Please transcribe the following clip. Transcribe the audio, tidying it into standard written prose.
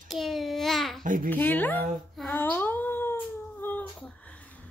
Kela. Ay, Kayla? Oh.